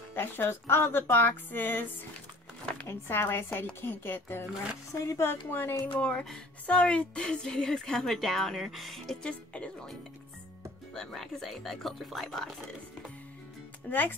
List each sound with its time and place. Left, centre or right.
0.1 s a woman's voice: left
2.6 s a sound: centre
2.9 s a woman's voice: left
5.9 s a woman's voice: centre
9.2 s a woman's voice: centre
11.0 s speech: centre
13.8 s speech: left